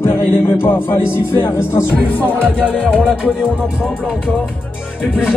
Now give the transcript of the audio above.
Père il aimait pas, fallait s'y faire, restera plus fort la galère, on la connaît, on en tremble encore. Les plus